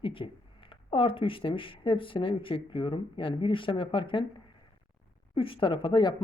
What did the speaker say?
2. Artı 3 demiş. Hepsine 3 ekliyorum. Yani bir işlem yaparken 3 tarafa da yapmak.